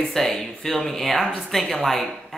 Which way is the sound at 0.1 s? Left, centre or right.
Centre.